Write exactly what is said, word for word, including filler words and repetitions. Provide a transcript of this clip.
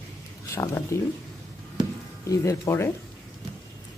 সাদা ডিম ঈদের পরে।